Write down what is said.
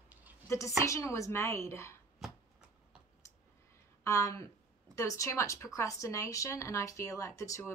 The decision was made. There was too much procrastination, and I feel like the two